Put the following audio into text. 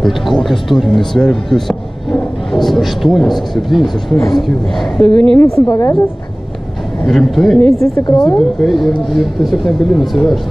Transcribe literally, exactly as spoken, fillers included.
Bet kokios turi, jinai sveria kokius aštuonis, septynis, aštuonis kilus. Daugiau nei mūsų bagažas? Rimtai? Nei susikrovėm? Nusipirkai ir, ir tiesiog negali nusivežt.